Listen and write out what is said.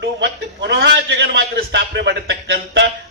ಮತ್ತೆ ಪುನಃ ಜಗನ್ಮಾತೆ ಸ್ಥಾಪನೆ ಮಾಡಿರ್ತಕ್ಕಂಥ.